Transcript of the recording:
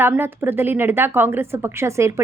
ರಾಮನಾಥಪುರದಲ್ಲಿ ನಡೆದ ಕಾಂಗ್ರೆಸ್ ಪಕ್ಷ ಸೇರ್ಪಡೆ.